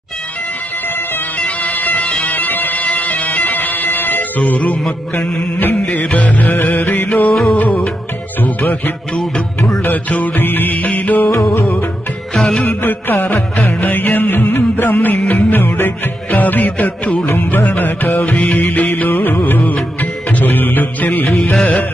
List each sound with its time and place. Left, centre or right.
1.4 s bagpipes: left
5.9 s music: left
7.2 s music: centre
7.5 s music: left
12.4 s music: centre
12.6 s music: left
21.3 s music: centre